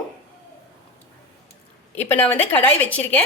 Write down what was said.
இப்போ நான் வந்து கடாய் வச்சிருக்கேன்.